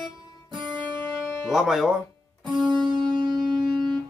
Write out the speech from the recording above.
Lá maior.